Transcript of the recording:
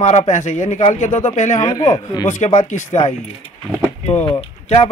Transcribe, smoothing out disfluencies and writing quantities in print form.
हमारा पैसे ये निकाल के दो तो पहले हमको, उसके बाद किस्तें आएगी। तो क्या।